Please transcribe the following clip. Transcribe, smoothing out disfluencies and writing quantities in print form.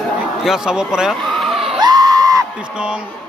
এয়া চাব পাৰে 37 নং।